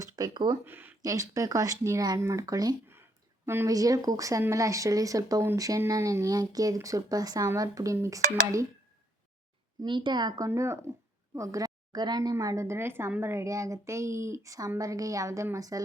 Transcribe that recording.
ಬೇಕು. ಎಷ್ಟು ಬೇಕೋ ಅಷ್ಟು ನೀರು ಆ್ಯಡ್ ಮಾಡ್ಕೊಳ್ಳಿ. ಒಂದು ವಿಜಿಲ್ ಕೂಗ್ಸಾದ್ಮೇಲೆ ಅಷ್ಟರಲ್ಲಿ ಸ್ವಲ್ಪ ಹುಣ್ಸೆಹಣ್ಣನ್ನ ನೆನೆ ಹಾಕಿ ಅದಕ್ಕೆ ಸ್ವಲ್ಪ ಸಾಂಬಾರು ಪುಡಿ ಮಿಕ್ಸ್ ಮಾಡಿ ನೀಟಾಗಿ ಹಾಕ್ಕೊಂಡು ಒಗ್ಗರಣೆ ಮಾಡಿದ್ರೆ ಸಾಂಬಾರು ರೆಡಿ ಆಗುತ್ತೆ. ಈ ಸಾಂಬಾರಿಗೆ ಯಾವುದೇ ಮಸಾಲೆ.